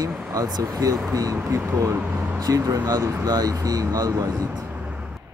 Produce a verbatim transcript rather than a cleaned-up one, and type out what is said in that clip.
Also helping people, children, adults like he always did.